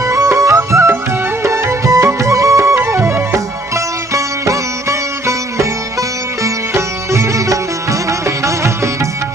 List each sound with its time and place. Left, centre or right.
0.0 s music: right